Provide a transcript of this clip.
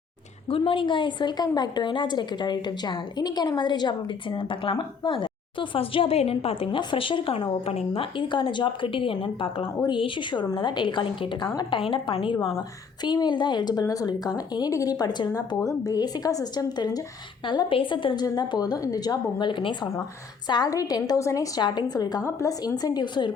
Good morning guys, welcome back to NRG Recruiter YouTube channel. இன்றைக்கான மாதிரி job updates என்னென்னு பார்க்கலாமா? வாங்க. ஸோ ஃபஸ்ட் ஜாபே என்னென்னு பார்த்தீங்கன்னா, ஃப்ரெஷருக்கான ஓப்பனிங் தான். இதுக்கான ஜாப் கிரிட்டீரியா என்னென்னு பார்க்கலாம். ஒரு ஏசி ஷோரூமில் தான் டெலிகாலிங் கேட்டிருக்காங்க. ட்ரைனப் பண்ணிடுவாங்க. ஃபீமேல் தான் எலிஜிபிள்னு சொல்லியிருக்காங்க. எனி டிகிரி படிச்சிருந்தா போதும். பேசிக்காக சிஸ்டம் தெரிஞ்சு நல்லா பேச தெரிஞ்சிருந்தால் போதும். இந்த ஜாப் உங்களுக்குன்னே சொல்லலாம். சேலரி 10,000 ஸ்டார்டிங் சொல்லியிருக்காங்க. ப்ளஸ் இன்சென்டிவ்ஸும் இருக்கும்.